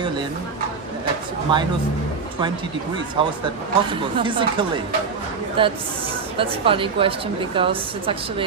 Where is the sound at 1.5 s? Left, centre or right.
Centre.